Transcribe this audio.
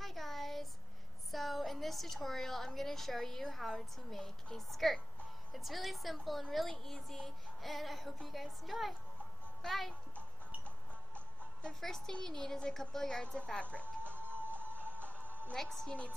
Hi guys! So in this tutorial I'm going to show you how to make a skirt. It's really simple and really easy, and I hope you guys enjoy. Bye! The first thing you need is a couple of yards of fabric. Next, you need